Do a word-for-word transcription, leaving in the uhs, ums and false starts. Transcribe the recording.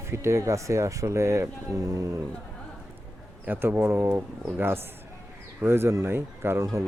ফিটের গাছে আসলে এত বড় গাছ প্রয়োজন নাই, কারণ হলো।